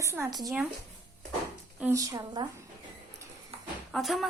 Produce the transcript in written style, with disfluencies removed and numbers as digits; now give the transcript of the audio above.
Atacağım. İnşallah. Atamaz.